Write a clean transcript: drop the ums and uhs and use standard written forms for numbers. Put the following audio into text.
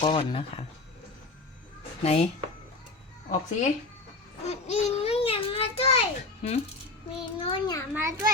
ก้อนนะคะ ไหน ออกสิ มีน้องหยามาด้วย หืม มีน้องหยามาด้วย